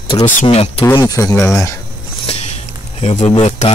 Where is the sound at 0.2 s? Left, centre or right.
Left.